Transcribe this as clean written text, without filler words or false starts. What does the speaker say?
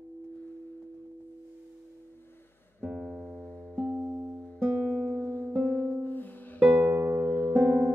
(no speech)